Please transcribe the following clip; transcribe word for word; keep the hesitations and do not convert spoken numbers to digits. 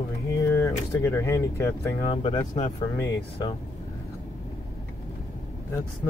Over here, we still get our handicap thing on, but that's not for me, so that's